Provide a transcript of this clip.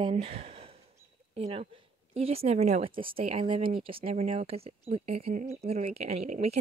Then, you know, you just never know with this state I live in. You just never know because it can literally get anything.